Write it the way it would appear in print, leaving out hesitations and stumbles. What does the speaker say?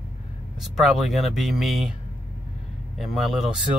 It's probably gonna be me and my little